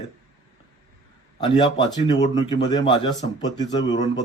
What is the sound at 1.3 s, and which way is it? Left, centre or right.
Speech, centre.